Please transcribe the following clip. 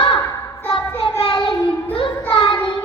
सबसे पहले हिंदुस्तानी।